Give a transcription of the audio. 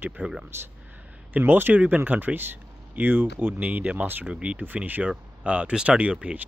Programs. In most European countries, you would need a master's degree to study your PhD.